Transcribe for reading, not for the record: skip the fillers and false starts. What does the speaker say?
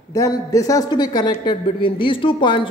Then this has to be connected between these 2 points.